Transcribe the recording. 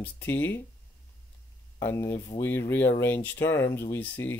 T. And if we rearrange terms, we see